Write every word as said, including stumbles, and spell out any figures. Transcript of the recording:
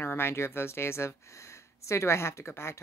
Remind you of those days of, so do I have to go back to